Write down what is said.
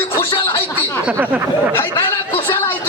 खुशाल आहे ती. नाही ना, खुशाल आहे.